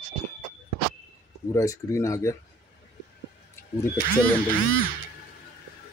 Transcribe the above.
पूरा स्क्रीन आ गया, पूरी पिक्चर बन रही है।